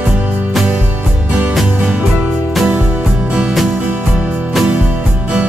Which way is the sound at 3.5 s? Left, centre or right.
Centre.